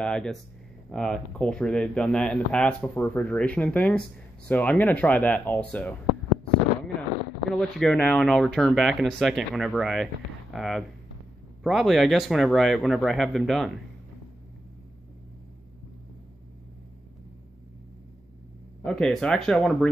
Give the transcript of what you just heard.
I guess culture, they've done that in the past before refrigeration and things. So I'm gonna try that also. So I'm gonna let you go now, and I'll return back in a second whenever I probably, I guess, whenever I have them done. Okay, so actually I want to bring